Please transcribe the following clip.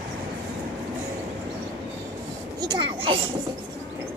ई खा गए।